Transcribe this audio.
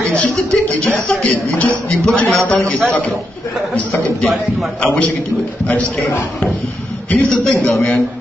It's just a dick. You just suck it. You put your mouth on it, you suck it. You suck a dick. I wish I could do it. I just can't. Here's the thing, though, man.